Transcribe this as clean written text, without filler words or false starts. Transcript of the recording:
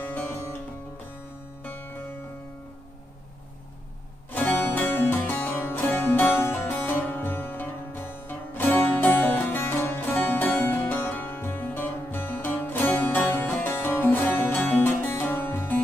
(no speech)